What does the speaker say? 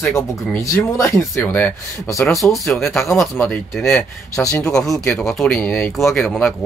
性が僕みじんもないんですよね。まあ、それはそうっすよね。高松まで行ってね、写真とか風景とか撮りにね、行くわけでもなく、